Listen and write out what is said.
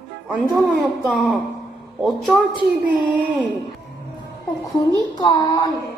완전 어이없다. 어쩔 TV. 그니까.